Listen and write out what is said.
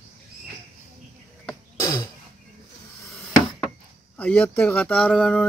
අයියත් එක්ක කතා කරගන්න ඕනේ.